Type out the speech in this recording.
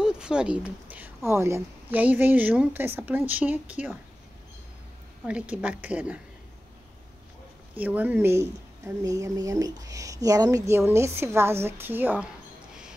Tudo florido. Olha, e aí veio junto essa plantinha aqui, ó. Olha que bacana. Eu amei, amei, amei, amei. E ela me deu nesse vaso aqui, ó.